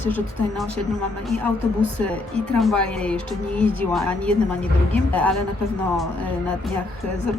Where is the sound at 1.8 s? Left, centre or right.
Centre.